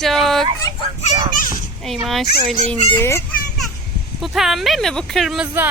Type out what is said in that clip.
Çok. Eymen şöyle indi. Bu pembe mi? Bu kırmızı.